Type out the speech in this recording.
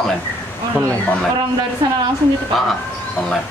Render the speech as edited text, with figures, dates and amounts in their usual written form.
Online. Online. Orang dari sana langsung gitu, Pak? Online.